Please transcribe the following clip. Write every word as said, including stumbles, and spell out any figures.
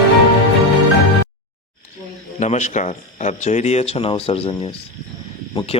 નમસ્કાર, આપ જોઈ રહ્યા છો નવસર્જન ન્યૂઝ. મુખ્ય.